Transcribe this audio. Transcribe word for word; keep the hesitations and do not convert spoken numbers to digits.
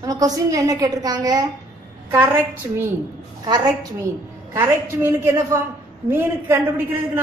நம்ம கொஸ்டின்ல என்ன கேட்டிருக்காங்க? Correct mean. Correct mean. Correct மீனுக்கு என்ன ஃபார்ம்? மீனுக்கு கண்டுபிடிக்கிறதுக்கு.